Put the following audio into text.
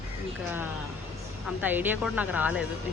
ఇంకా అంత ఐడియా కూడా నాకు రాలేదు.